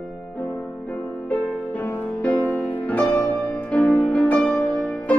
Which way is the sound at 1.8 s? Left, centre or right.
Left.